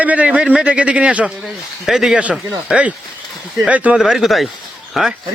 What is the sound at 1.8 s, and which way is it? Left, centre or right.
Speech, centre.